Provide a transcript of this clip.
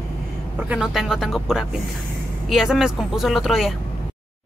Porque no tengo, tengo pura pinza. Y ya se me descompuso el otro día.